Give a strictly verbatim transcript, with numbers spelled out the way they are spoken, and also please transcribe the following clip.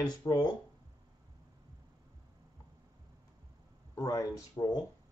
Sproul. Ryan Sproul.